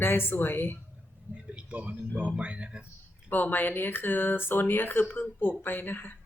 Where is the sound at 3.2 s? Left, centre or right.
Left.